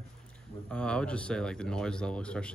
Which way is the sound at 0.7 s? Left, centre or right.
Centre.